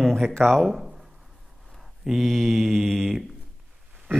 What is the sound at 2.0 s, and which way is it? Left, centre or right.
Speech, centre.